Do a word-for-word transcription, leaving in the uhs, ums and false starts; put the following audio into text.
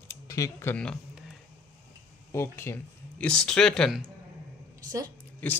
ठीक करना। Okay, straighten. Sir.